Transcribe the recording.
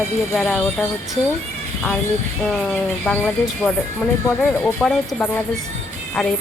দিয়ে বেড়া, ওটা হচ্ছে আর্মি বাংলাদেশ বর্ডার, মানে বর্ডার ওপারে হচ্ছে বাংলাদেশ আর এই।